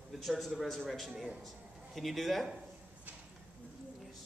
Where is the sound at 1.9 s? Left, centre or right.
Centre.